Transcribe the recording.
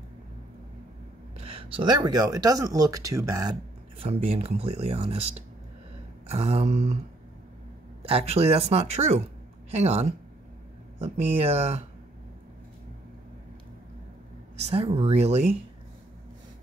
So there we go. It doesn't look too bad, if I'm being completely honest. Actually, that's not true. Hang on. Let me, is that really?